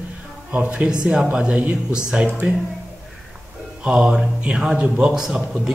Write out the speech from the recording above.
और फिर से आप आ जाइए उस साइड पे और यहाँ जो बॉक्स आपको दिख।